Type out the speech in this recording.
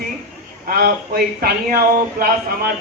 ওই তানিয়া ও প্লাস আমার।